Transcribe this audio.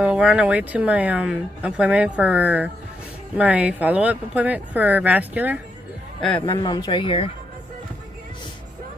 We're on our way to my appointment for my follow-up appointment for vascular. My mom's right here.